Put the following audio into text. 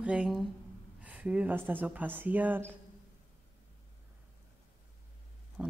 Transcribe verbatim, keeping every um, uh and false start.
Bringen. Fühl, was da so passiert. Und